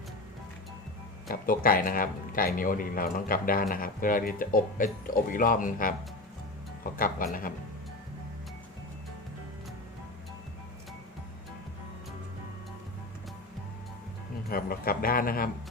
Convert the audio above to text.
กลับตัวไก่นะครับ ไก่นีโอดีเราต้องกลับด้านนะครับ เพื่อที่จะอบอีกรอบนึงครับ ขอกลับก่อนนะครับ ครับเรากลับด้านนะครับ